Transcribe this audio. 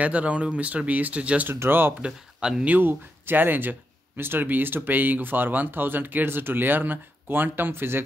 Gather round, Mr. Beast just dropped a new challenge. Mr. Beast paying for 1000 kids to learn quantum physics.